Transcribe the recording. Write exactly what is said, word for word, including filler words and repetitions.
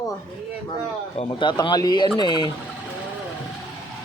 Oh, magtatanghalian na eh.